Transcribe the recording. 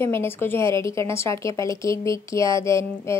मैंने इसको जो है रेडी करना स्टार्ट किया। पहले केक बेक किया, then.